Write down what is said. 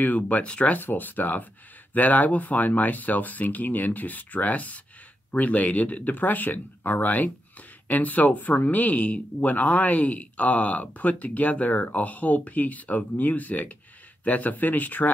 But stressful stuff, that I will find myself sinking into stress-related depression, all right? And so for me, when I put together a whole piece of music that's a finished track,